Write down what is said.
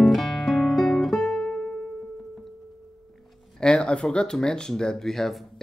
And I forgot to mention that we have